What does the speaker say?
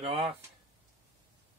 Off.